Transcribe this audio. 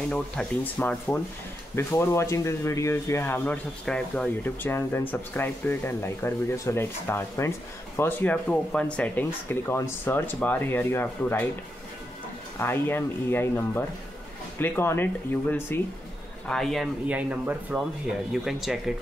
Note 13 smartphone. Before watching this video, if you have not subscribed to our YouTube channel, then subscribe to it and like our video. So let's start, friends. First you have to open settings, click on search bar. Here you have to write IMEI number. Click on it, you will see IMEI number from here. You can check it.